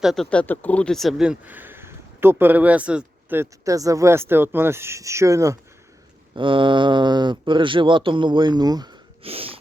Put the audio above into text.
Те-то, те-то крутиться, блін, то перевезти, те завести. От мене щойно пережив атомну війну.